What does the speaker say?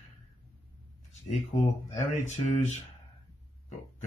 It's equal. How many twos go